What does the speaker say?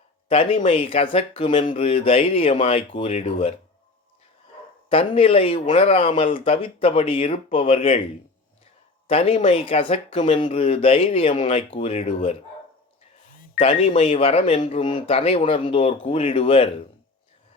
தனிமை கசக்குமென்று தைரியமாய் கூறிடுவர். தன்னிலை உணராமல் தவித்தபடி இருப்பவர்கள் தனிமை கசக்குமென்று தைரியமாய் கூறிடுவர். தனிமை வரமென்றும் தன்னை உணர்ந்தோர் கூறிடுவர்.